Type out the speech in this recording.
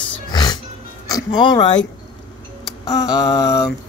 Alright.